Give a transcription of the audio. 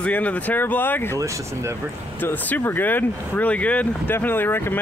The end of the Terror Blog. Delicious endeavor. Super good, really good. Definitely recommend.